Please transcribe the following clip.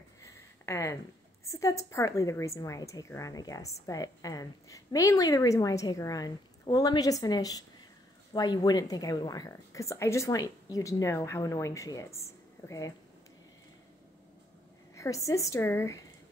So that's partly the reason why I take her on, I guess. But mainly the reason why I take her on, well, let me just finish why you wouldn't think I would want her, because I just want you to know how annoying she is, okay? Her sister